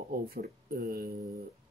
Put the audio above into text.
Over.